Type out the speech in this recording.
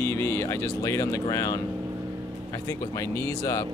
TV, I just laid on the ground, I think with my knees up.